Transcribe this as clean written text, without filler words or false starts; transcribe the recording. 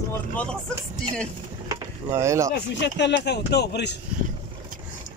والله إلا. لا، مشات ثلاثة وتو بريش.